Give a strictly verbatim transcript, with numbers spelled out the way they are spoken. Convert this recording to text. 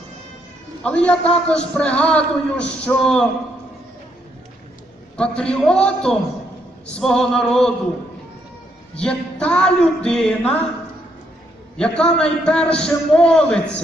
Але я також пригадую, що патріотом свого народу є та людина, яка найперше молиться.